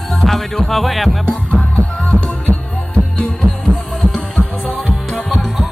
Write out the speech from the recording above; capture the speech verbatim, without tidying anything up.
พาไปดู power amp ครับ